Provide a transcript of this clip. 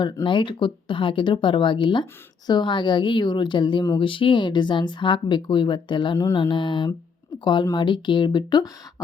Night ಕೂತು ಹಾಕಿದರೂ ಪರವಾಗಿಲ್ಲ. ಸೊ ಹಾಗಾಗಿ ಇವರು ಜಲ್ದಿ ಮುಗಿಸಿ ಡಿಸೈನ್ಸ್ ಹಾಕಬೇಕು ಇವತ್ತೆಲ್ಲನೂ. ನಾನು ಕಾಲ್ ಮಾಡಿ ಕೇಳಿಬಿಟ್ಟು.